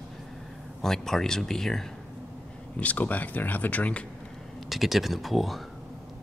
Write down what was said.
When like parties would be here. You just go back there, have a drink, take a dip in the pool.